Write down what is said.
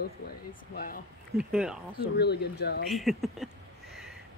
Both ways. Wow. Awesome. Really good job.